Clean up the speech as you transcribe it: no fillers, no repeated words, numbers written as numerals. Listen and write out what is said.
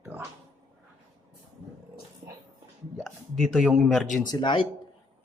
Ito. Dito yung emergency light.